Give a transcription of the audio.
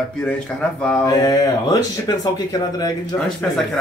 Piranha de carnaval. É, antes de pensar o que era drag, a gente já Antes de pensar que era